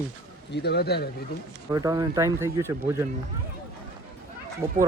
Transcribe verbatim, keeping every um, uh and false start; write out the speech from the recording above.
એ તો વધારે પીધું. હવે ટાઈમ થઈ ગયો છે ભોજનનો. બપોર.